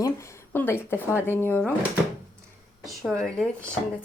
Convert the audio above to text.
Bunu da ilk defa deniyorum. Şöyle fişini de.